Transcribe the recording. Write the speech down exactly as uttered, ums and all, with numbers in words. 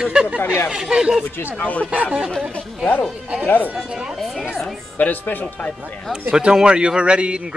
Nuestro caviar. Which is our caviar. Claro, claro. But a special type of ant. But don't worry, you've already eaten.